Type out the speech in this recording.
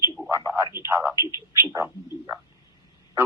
ကို အပ်နှင်းထားတာဖြစ်တယ် အခြေခံဥပဒေက။